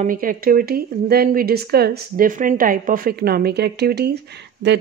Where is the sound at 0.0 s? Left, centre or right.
Right.